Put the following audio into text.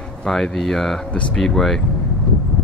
by the Speedway.